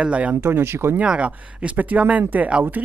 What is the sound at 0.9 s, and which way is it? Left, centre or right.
Speech, right.